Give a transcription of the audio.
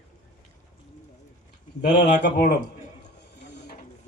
ధర రాకపోవడం.